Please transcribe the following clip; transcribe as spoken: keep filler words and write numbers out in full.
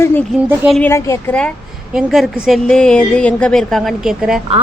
நீ இந்த கேள்வியெல்லாம் கேட்குற? எங்கே இருக்குது செல்லு, எது எங்கே போயிருக்காங்கன்னு கேட்குற?